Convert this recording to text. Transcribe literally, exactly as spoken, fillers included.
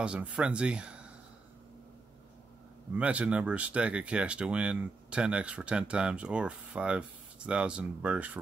Frenzy. Matching numbers, stack of cash to win, ten X for ten times, or five thousand burst for